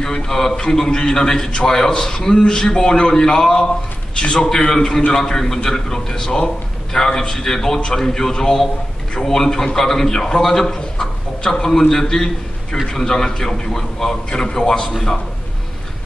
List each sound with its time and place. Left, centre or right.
0.0 s a man's voice: centre